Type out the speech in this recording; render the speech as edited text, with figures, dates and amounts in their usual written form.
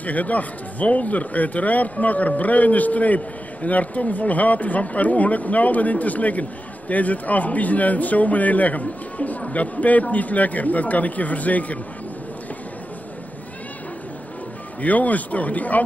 Je gedacht, Volder, uiteraard makker bruine streep en haar tong vol gaten van per ongeluk naalden in te slikken tijdens het afbiezen en het zomen inleggen. Dat pijpt niet lekker, dat kan ik je verzekeren. Jongens toch, die